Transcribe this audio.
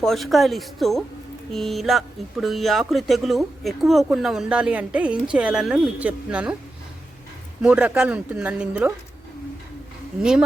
పోషకాలు ఇస్తూ ఇలా ఇప్పుడు ఈ ఆకులు తెగులు ఎక్కువ అవ్వకుండా ఉండాలి అంటే ఏం చేయాలని మీకు చెప్తున్నాను. 3 రకాలు ఉంటుందండి ఇందులో. నీమ్.